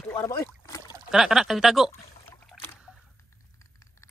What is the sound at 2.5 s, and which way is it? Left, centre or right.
Rowboat, centre.